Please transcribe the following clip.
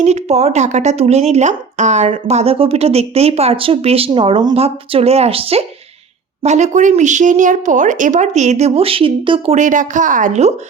Minute পর ঢাকাটা তুলে নিলাম, আর বাঁধাকপিটা দেখতেই পারছো বেশ নরম ভাব চলে আসছে। ভালো করে মিশিয়ে নেওয়ার পর এবার দিয়ে দেবো সিদ্ধ করে রাখা আলু।